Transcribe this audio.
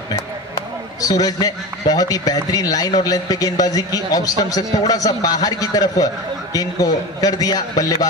सूरज ने बहुत ही बेहतरीन लाइन और लेंथ पे गेंदबाजी की, ऑफ स्टंप से थोड़ा सा बाहर की तरफ गेंद को कर दिया बल्लेबाज।